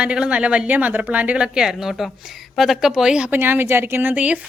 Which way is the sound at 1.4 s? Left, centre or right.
Centre.